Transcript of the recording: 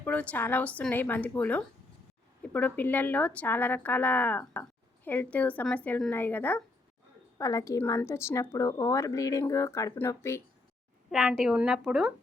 ఇప్పుడు చాలా వస్తున్నాయి బంతిపూలు. ఇప్పుడు పిల్లల్లో చాలా రకాల హెల్త్ సమస్యలు ఉన్నాయి కదా, వాళ్ళకి మంత్ వచ్చినప్పుడు ఓవర్ బ్లీడింగ్, కడుపు నొప్పి లాంటివి ఉన్నప్పుడు.